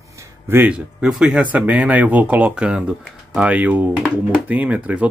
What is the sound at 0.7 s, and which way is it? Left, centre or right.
Speech, centre.